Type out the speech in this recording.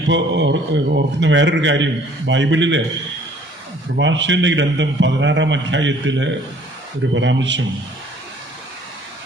ഇപ്പോൾ ഓർക്കുന്ന വേറൊരു കാര്യം, ബൈബിളിലെ പ്രഭാഷകന്റെ ഗ്രന്ഥം 16-ാം അധ്യായത്തിലെ ഒരു പരാമർശം.